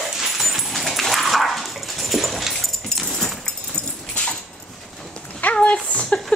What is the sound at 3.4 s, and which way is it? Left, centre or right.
Dog, centre.